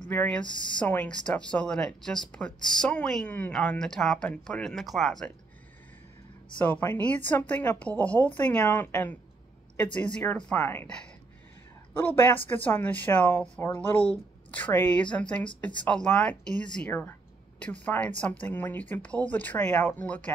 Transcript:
Various sewing stuff so that I just put sewing on the top and put it in the closet. So if I need something, I pull the whole thing out and it's easier to find. Little baskets on the shelf or little trays and things, it's a lot easier to find something when you can pull the tray out and look at.